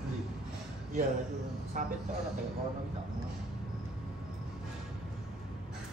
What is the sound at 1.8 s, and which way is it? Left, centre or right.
Speech, right.